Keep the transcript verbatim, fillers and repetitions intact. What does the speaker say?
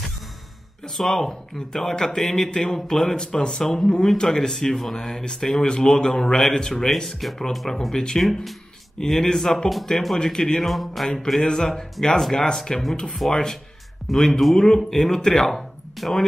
Pessoal, então a K T M tem um plano de expansão muito agressivo, né? Eles têm o slogan Ready to Race, que é pronto para competir, e eles há pouco tempo adquiriram a empresa GasGas, que é muito forte no enduro e no trial. Então eles